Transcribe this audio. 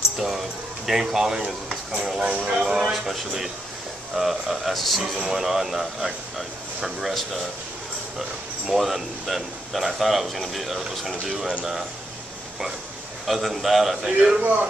The game calling is coming along real well, especially as the season went on. I progressed more than I thought I was going to do, and but other than that, I think.